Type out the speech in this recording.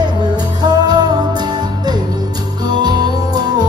Will come and they will go.